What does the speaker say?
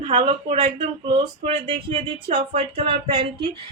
ভালো করে একদম ক্লোজ করে দেখিয়ে দিচ্ছি off white colour প্যান্টটি।